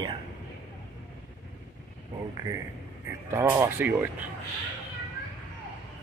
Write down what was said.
Porque estaba vacío esto.